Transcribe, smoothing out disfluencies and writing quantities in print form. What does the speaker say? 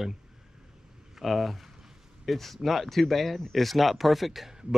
It's not too bad. It's not perfect, but.